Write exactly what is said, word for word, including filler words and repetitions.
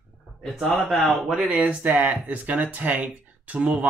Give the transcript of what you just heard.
It's all about what it is that it's gonna take to move